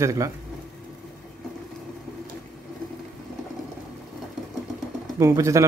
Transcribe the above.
சேர்த்துக்கலாம். இப்போ உப்பு சேர்த்தா.